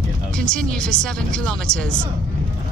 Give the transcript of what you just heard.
Continue for 7 kilometers.